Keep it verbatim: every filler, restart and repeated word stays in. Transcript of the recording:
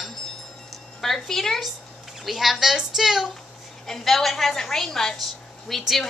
Bird feeders, we have those too. And though it hasn't rained much, we do